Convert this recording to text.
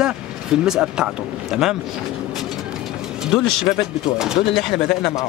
في المسقه بتاعته. تمام. دول الشبابات بتوعي، دول اللي إحنا بدأنا معاهم.